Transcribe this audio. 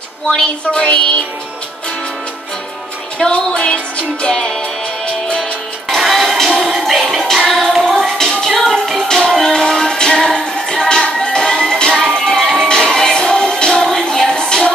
23. I know it's today. Baby, I want you with me for a long time. So long, yeah, so.